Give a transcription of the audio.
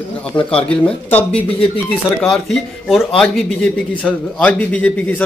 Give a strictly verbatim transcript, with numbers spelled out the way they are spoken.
अपने कारगिल में, तब भी बीजेपी की सरकार थी और आज भी बीजेपी की आज भी बीजेपी की।